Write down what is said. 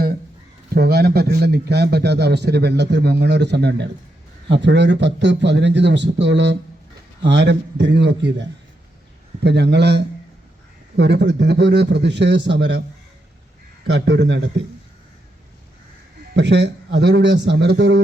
പോകാനും പറ്റില്ല, നിൽക്കാനും പറ്റാത്ത അവസ്ഥയിൽ വെള്ളത്തിൽ മുങ്ങണ ഒരു സമയമുണ്ടായിരുന്നു. അപ്പോഴൊരു 10-15 ദിവസത്തോളം ആരും തിരിഞ്ഞു നോക്കിയില്ല. അപ്പം ഞങ്ങൾ ഇതുപോലെ പ്രതിഷേധ സമരം കാട്ടൂർ നടത്തി. പക്ഷേ അതോടുകൂടി ആ സമരത്തോടു.